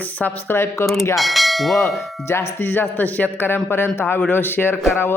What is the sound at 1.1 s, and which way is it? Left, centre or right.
Speech, centre.